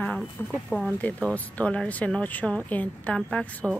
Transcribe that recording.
Un cupón de $2 en 8 en Tampax o